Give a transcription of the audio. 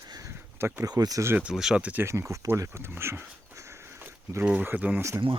Так приходиться жити, лишати техніку в полі, тому що другого виходу у нас нема.